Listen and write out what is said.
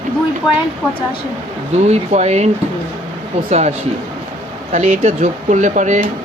2.85। 2.85। তাহলে এটা যোগ করলে পারে।